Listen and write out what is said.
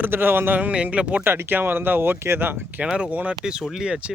திருட வந்தாங்கன்னு எங்களை போட்டு அடிக்காமல் இருந்தால் ஓகே தான். கிணறு ஓனர்ட்டி சொல்லியாச்சு.